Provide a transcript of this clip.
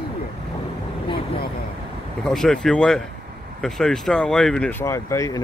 My brother. I say if you wait, I say you start waving, it's like baiting.